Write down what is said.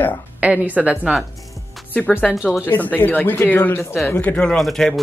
Yeah. And you said that's not super essential, it's just something you like to do. We could drill it on the table.